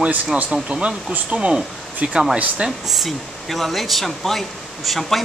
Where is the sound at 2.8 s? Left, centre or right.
Centre.